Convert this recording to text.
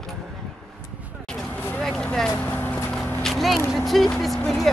Det är verkligen så här längdtypisk miljö.